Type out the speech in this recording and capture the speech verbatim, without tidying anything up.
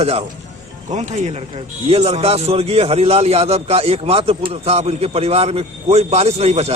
सजा हो। कौन था ये लड़का? ये लड़का स्वर्गीय हरिलाल यादव का एकमात्र पुत्र था। अब इनके परिवार में कोई वारिस नहीं बचा।